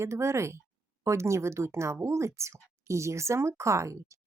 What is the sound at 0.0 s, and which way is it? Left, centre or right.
Speech, right.